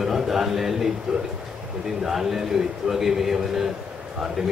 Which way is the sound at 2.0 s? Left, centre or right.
Centre.